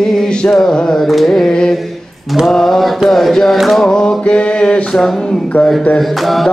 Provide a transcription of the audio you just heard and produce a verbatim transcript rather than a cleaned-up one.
हरे, भक्त जनों के संकट।